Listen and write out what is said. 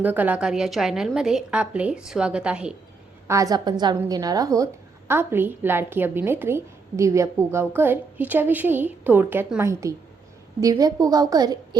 कलाकार या चॅनलमध्ये आपले स्वागत आहे. आज आपण जाणून घेणार आहोत आपली लाडकी अभिनेत्री दिव्या पुगावकर हिच्याविषयी थोडक्यात माहिती. दिव्या पुगावकर.